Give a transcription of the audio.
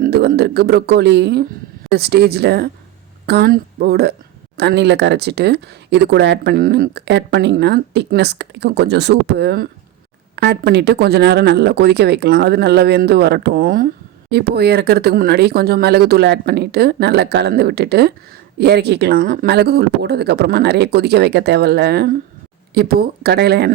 வந்திருக்கு ப்ரொக்கோலி. ஸ்டேஜில் corn powder தண்ணியில் கரைச்சிட்டு இது கூட ஆட் பண்ணிங்கன்னா திக்னஸ் கிடைக்கும். கொஞ்சம் சூப்பு ஆட் பண்ணிவிட்டு கொஞ்சம் நேரம் நல்லா கொதிக்க வைக்கலாம். அது நல்லா வெந்து வரட்டும். இப்போது இறக்கிறதுக்கு முன்னாடி கொஞ்சம் மிளகுத்தூள் ஆட் பண்ணிவிட்டு நல்லா கலந்து விட்டுட்டு இறக்கிக்கலாம். மிளகுத்தூள் போட்டதுக்கப்புறமா நிறைய கொதிக்க வைக்க தேவையில்ல. இப்போது கடாயில் எண்ணெய்.